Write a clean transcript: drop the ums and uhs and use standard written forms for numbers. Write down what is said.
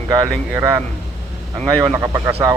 Galing Iran. Ang ngayon nakapag-asawa.